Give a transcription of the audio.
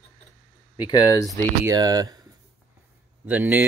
Because the new